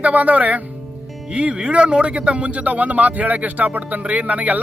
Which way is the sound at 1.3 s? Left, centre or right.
Right.